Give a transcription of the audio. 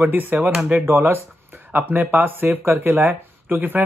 $2700 अपने पास सेव करके लाएं, क्योंकि फ्रेंड।